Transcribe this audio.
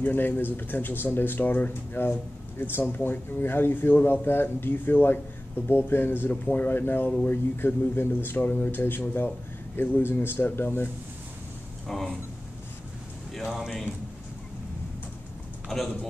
Your name is a potential Sunday starter at some point. I mean, how do you feel about that? And do you feel like the bullpen is at a point right now to where you could move into the starting rotation without it losing a step down there? Yeah, I mean, I know the